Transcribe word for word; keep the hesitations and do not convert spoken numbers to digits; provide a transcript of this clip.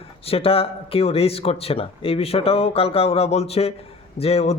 সেটা কেউ রেজ করছে না। এই বিষয়টাও কালকা ওরা বলছে যে।